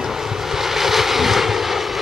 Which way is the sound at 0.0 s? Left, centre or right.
Centre.